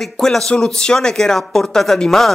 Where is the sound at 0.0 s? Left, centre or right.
Centre.